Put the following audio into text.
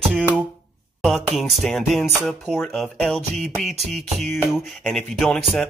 To fucking stand in support of LGBTQ. And if you don't accept